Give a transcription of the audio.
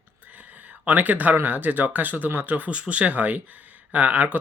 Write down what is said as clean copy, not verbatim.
অনেকের ধারণা যে যক্ষ্মা শুধুমাত্র ফুসফুসে হয়, আর।